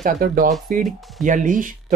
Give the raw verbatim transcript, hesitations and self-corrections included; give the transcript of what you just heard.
चाहते हो, dog feed या लीश। तो।